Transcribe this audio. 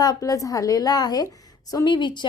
आपलं झालेला आहे. सो मी विचार.